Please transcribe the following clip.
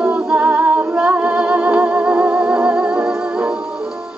Are red.